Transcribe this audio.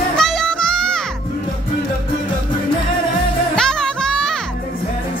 달려가! 날아가!